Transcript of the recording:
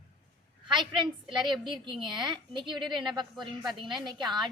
Hi friends, எல்லாரும் எப்படி இருக்கீங்க? இன்னைக்கு வீடியோவில் என்ன பார்க்க போறீங்கன்னு பார்த்தீங்கன்னா, இன்னைக்கு ஆடி.